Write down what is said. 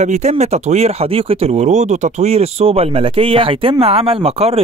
فبيتم تطوير حديقة الورود وتطوير الصوبة الملكية. هيتم عمل مقر.